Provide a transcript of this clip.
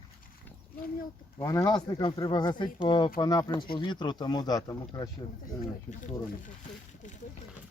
Ну, у меня вот Вогнегасникам треба гасити по напрямку вітру, тому да, тому краще чуть в сторону.